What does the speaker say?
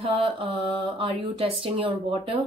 Are you testing your water?